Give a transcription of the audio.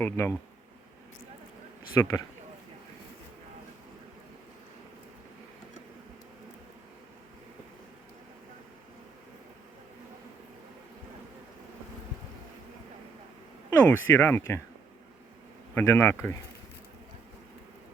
По одному. Супер. Ну, всі рамки одинакові.